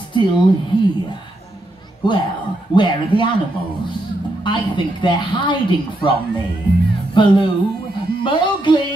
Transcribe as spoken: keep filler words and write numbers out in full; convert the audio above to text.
Still here. Well, where are the animals? I think they're hiding from me. Baloo, Mowgli!